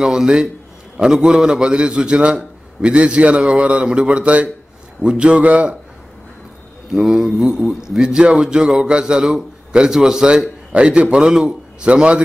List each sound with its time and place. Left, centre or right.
0.0 s a man's voice: centre
6.9 s a man's voice: centre